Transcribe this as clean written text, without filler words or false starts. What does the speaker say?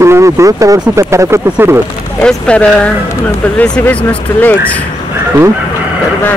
Mamita, ¿esta bolsita para qué te sirve? Es para recibir nuestra leche. ¿Sí? Para